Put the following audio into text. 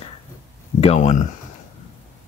going.